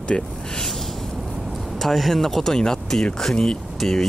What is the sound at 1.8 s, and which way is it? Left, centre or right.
Speech, centre.